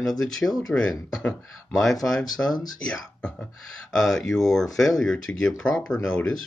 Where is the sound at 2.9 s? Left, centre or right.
Centre.